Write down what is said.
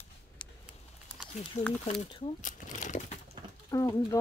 C'est joli comme tout. Un ruban.